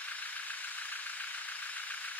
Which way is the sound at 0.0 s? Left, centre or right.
Left.